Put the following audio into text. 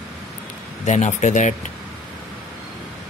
Then after that,